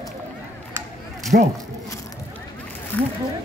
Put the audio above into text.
Go.